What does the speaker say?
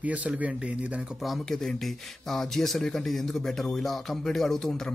PSLV అంటే ఏంది, దాని యొక్క ప్రాముఖ్యత ఏంటి, GSLV కంటే ఇది ఎందుకు బెటరు, ఇలా కంప్లీట్గా అడుగుతూ ఉంటారు.